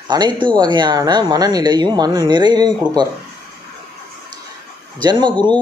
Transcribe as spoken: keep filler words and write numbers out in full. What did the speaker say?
அனைத்து வகையான மனநிலையும் மன நிறைவையும் கொடுப்பார். ஜென்ம குரு.